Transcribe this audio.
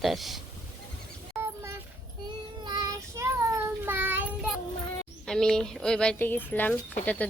আমি ওই বাড়িতে গেছিলাম, সেটা তো।